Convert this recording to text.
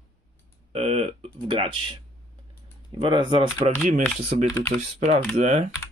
wgrać. I zaraz sprawdzimy, jeszcze sobie tu coś sprawdzę.